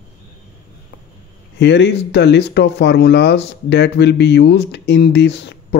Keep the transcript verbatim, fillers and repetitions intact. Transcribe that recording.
Here is the list of formulas that will be used in this